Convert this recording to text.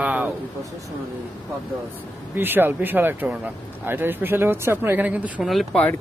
দুই পাশে সোনালি পাড় দেওয়া আছে। বিশাল বিশাল একটা ওড়না। আর এটা স্পেশালি হচ্ছে আপনার এখানে কিন্তু সোনালী পাড়।